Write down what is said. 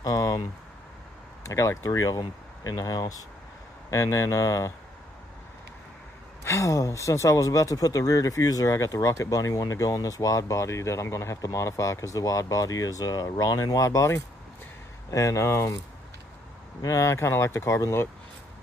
I got like 3 of them in the house. And then since I was about to put the rear diffuser, I got the Rocket Bunny one to go on this wide body that I'm going to have to modify because the wide body is a Ronin wide body. And yeah, I kind of like the carbon look.